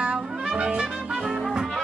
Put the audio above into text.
When you.